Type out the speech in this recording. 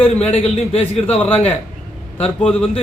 மேடைகள்லையும் பேசிக்கிட்டு தான் வர்றாங்க. தற்போது.